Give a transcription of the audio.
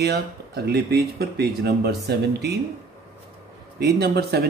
आप अगले पेज पर, page number 17। Page number 17।